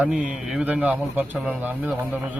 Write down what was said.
దాన్ని ఏ విధంగా అమలు పరచాలన్న దాని మీద 100 రోజులు.